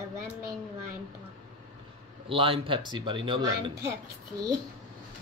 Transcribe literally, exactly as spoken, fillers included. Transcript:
A lemon lime pop. Lime Pepsi, buddy, no lime lemon. Pepsi.